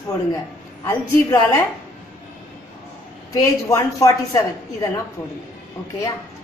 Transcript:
போடுங்க. அல்ஜீப்ரால பேஜ் 147 இதெல்லாம் போடுங்க. ஓகேயா?